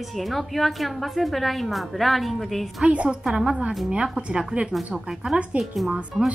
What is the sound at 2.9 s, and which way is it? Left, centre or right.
A woman's voice, right.